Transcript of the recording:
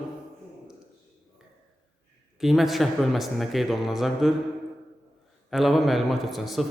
Qiymət şərh bölməsində qeyd olunacaqdır. Əlavə məlumat üçün.